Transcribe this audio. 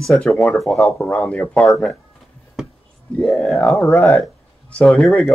Such a wonderful help around the apartment. Yeah, all right. So here we go.